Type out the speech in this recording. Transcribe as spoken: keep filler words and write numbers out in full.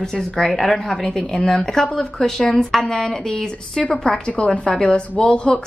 Which is great. I don't have anything in them. A couple of cushions, and then these super practical and fabulous wall hooks.